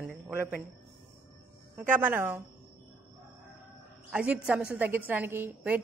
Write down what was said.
ఉలవపిండి. ఇంకా మనం అజీర్తి సమస్యలు తగ్గించడానికి, వెయిట్.